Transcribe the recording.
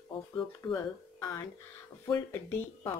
of group 12 and full d power.